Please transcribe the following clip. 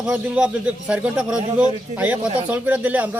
পরে দিব, আপনি 4 ঘন্টা পরে দিব, আইয়া কথা সলভ করে দিলে আমরা।